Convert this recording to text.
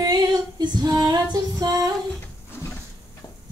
Real is hard to find.